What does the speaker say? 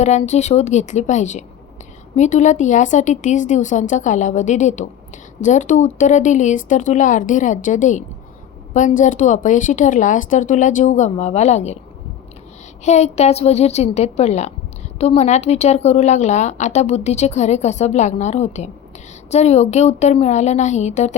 उत्तरांची शोध घेतली पाहिजे. मी तुला यासाठी 30 दिवसांचा कालावधी देतो. जर तू उत्तरं दिलीस तर तुला अर्धे राज्य देईन. पण जर तू अपयशी ठरलास तर तुला जीव गमवावा लागेल. हे ऐकताच वजीर चिंतेत पडला. तो मनात विचार करू लागला, आता बुद्धीचे खरे कसब लागणार होते. जर योग्य उत्तर मिळालं नाही तर.